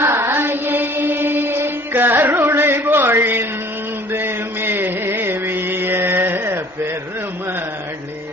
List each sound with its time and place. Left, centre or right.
0.0 s music: right
0.3 s mantra: right
4.1 s music: right